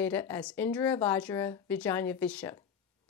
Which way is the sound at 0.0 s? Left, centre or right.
Centre.